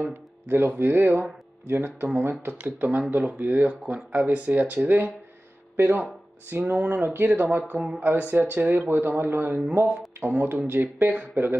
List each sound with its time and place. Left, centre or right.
0.0 s speech: right
2.5 s speech: right